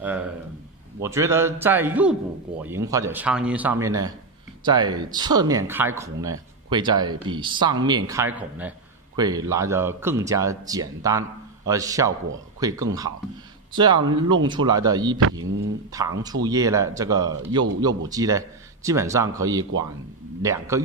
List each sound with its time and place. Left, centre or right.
0.0 s a sound: centre
1.0 s speech: centre
15.4 s speech: right
15.9 s speech: centre